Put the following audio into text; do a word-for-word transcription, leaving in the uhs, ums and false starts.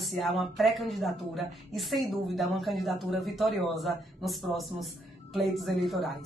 Uma pré-candidatura e, sem dúvida, uma candidatura vitoriosa nos próximos pleitos eleitorais.